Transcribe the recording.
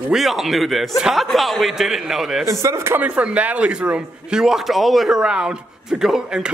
We all knew this. I thought we didn't know this. Instead of coming from Natalie's room, he walked all the way around to go and come.